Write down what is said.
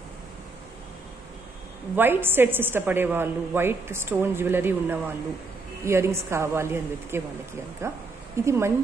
White sets ఇష్టపడే వాళ్ళు, white stone jewellery ఉన్న వాళ్ళు, ఇయర్ రింగ్స్ కావాలి అని వెతికే వాళ్ళకి కనుక ఇది మంచి.